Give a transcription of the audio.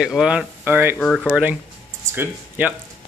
Well, all right, we're recording. It's good? Yep.